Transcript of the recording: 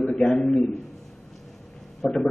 ఒక గ్యాంగ్ని పట్టుబడి.